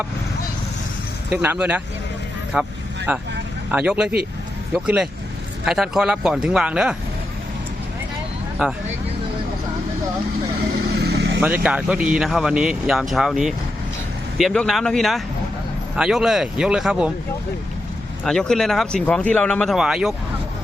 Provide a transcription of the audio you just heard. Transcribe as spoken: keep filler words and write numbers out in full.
ยกน้ำด้วยนะ ครับ อ่ะ อ่ะยกเลยพี่ ยกขึ้นเลย ให้ท่านเคาะรับก่อนถึงวางเด้อ อ่ะ บรรยากาศก็ดีนะครับ วันนี้ยามเช้านี้ เตรียมยกน้ำนะพี่นะ อ่ะยกเลย ยกเลยครับผม อ่ะยกขึ้นเลยนะครับ สิ่งของที่เรานำมาถวายยก